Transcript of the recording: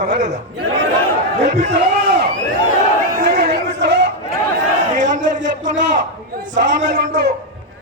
లేదా? గెలిపిస్తారా? నిజంగా గెలిపిస్తారా? మీ అందరు చెప్తున్నా, సామెలుండు.